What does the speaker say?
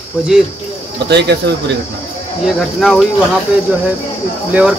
वजीर। बताइए कैसे हुई पूरी घटना? ये घटना हुई वहाँ पे जो है लेबर।